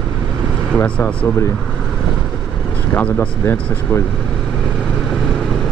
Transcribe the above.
Conversar sobre as causas do acidente, essas coisas.